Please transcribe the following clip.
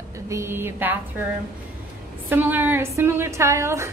The bathroom, similar tile.